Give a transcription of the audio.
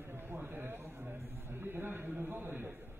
Choix intéressant que l'on peut distinguer dès l'âge de 2 ans d'ailleurs.